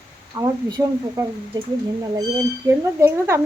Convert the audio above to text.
আমার ভীষণ পোকা দেখলে ঘেন্না লাগে, ঘেন্না দেখলে তো আমি।